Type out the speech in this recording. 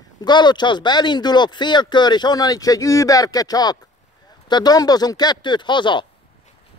Galocsaszba elindulok, félkör, és onnan is egy überke csak. Te dombozunk kettőt haza.